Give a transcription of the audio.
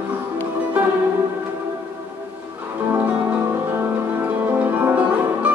(no speech)